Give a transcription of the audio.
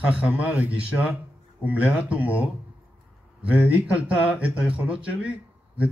חכמה, רגישה ומלאת הומור, והיא קלטה את היכולות שלי.